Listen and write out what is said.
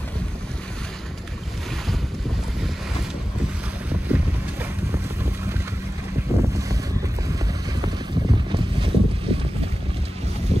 (no speech)